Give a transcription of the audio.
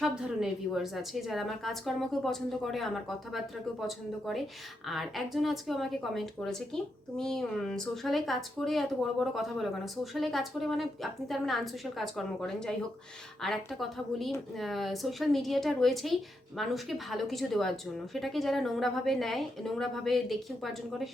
সব ধরনের ভিউয়ার্স আছে যারা আমার কাজকর্মকেও পছন্দ করে, আমার কথাবার্তাকেও পছন্দ করে। আর একজন আজকেও আমাকে কমেন্ট করেছে কি, তুমি সোশ্যালে কাজ করে এত বড় বড় কথা বলো কেন? সোশ্যালে কাজ করে মানে আপনি তার মানে আনসোশ্যাল কাজকর্ম করেন। যাই হোক, আর একটা কথা বলি, সোশ্যাল মিডিয়াটা রয়েছেই মানুষকে ভালো কিছু দেওয়ার জন্য। সেটাকে যারা নোংরাভাবে নেয়, নোংরাভাবে দেখিয়ে উপার্জন করে।